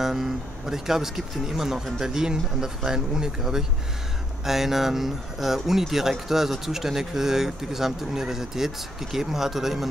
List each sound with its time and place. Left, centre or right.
0.0 s speech: centre